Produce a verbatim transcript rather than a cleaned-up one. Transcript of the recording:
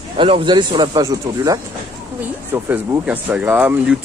Alors vous allez sur la page Autour du Lac. Oui. Sur Facebook, Instagram, YouTube.